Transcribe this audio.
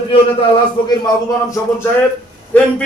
প্রিয় নেতা আলহাজ ফকির মাহবুব আলম স্বপন সাহেব এমপি।